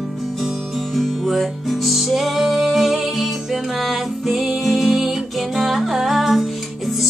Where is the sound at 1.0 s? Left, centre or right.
Centre.